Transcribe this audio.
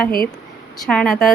आहेत. छान आता.